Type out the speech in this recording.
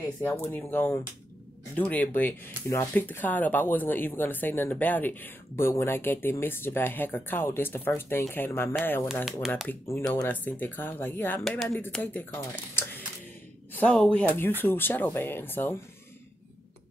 See, I wasn't even gonna do that, but you know, I picked the card up. I wasn't even gonna say nothing about it. But when I got that message about hacker call, that's the first thing came to my mind when I picked, you know, when I sent that card. I was like, yeah, maybe I need to take that card. So we have YouTube shadow ban. So.